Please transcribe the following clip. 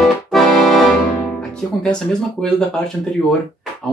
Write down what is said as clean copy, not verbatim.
Aqui acontece a mesma coisa da parte anterior.